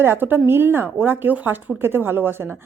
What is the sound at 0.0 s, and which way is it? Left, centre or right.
Speech, right.